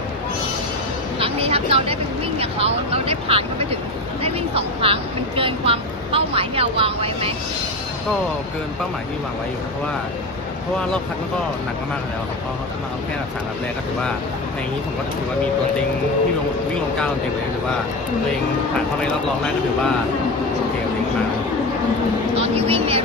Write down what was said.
ครั้งนี้ครับเราได้ไปวิ่งกับเขาเราได้ผ่านเขาไปถึงได้วิ่งสองครั้งมันเกินความเป้าหมายที่เราวางไว้ไหม ก็เกินเป้าหมายที่วางไว้อยู่ครับเพราะว่ารอบคัดมันก็หนักมากๆแล้วครับก็มาเอาแค่อันดับ3อันดับแรกก็ถือว่าในนี้ผมก็ถือว่ามีตัวเต็งที่วิ่งลง9เต็มเลยถือว่าตัวเองผ่านเข้าไปรอบรองได้ก็ถือว่าโอเคกับตัวเองมาก ตอนที่วิ่งเนี่ย